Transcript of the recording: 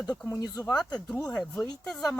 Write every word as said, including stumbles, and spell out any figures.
Декомунізувати, друге — вийти за